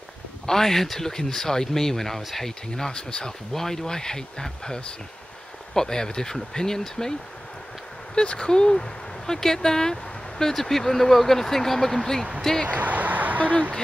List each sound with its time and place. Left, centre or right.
0.5 s speech: centre
2.7 s speech: centre
3.5 s speech: centre
12.6 s speech: right